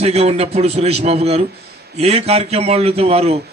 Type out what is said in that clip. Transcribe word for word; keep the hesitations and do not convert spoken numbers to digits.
ఉన్నప్పుడు సురేష్ బాబు గారు ఏ కార్యక్రమాలతో వారు.